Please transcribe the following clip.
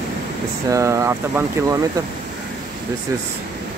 This, after 1 kilometer, this is